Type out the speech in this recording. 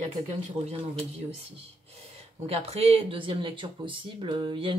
Il y a quelqu'un qui revient dans votre vie aussi. Donc après, deuxième lecture possible, il y a une